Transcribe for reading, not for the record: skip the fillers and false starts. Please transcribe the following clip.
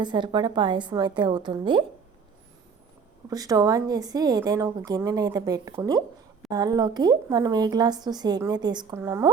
సరిపడా పాయసం అయితే అవుతుంది. ఇప్పుడు స్టవ్ ఆన్ చేసి ఏదైనా ఒక గిన్నెని అయితే పెట్టుకుని దానిలోకి మనం ఏ గ్లాస్తో సేమియా తీసుకున్నామో.